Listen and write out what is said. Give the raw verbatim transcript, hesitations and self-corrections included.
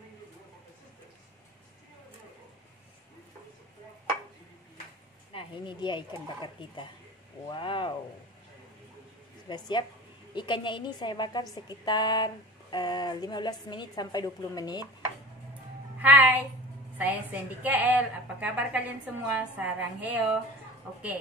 Nah, ini dia ikan bakar kita. Wow. Sudah siap. Ikannya ini saya bakar sekitar uh, lima belas menit sampai dua puluh menit. Hai, saya Sandy K L. Apa kabar kalian semua? Sarang heo. Oke.